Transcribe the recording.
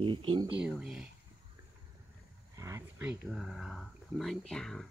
You can do it. That's my girl. Come on down.